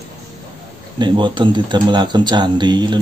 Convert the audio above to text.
Nek boten didamelaken candi.